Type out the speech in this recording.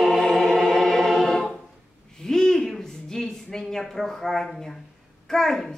Вірю в здійснення прохання, каюсь.